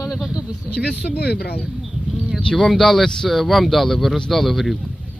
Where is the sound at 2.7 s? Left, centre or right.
Centre.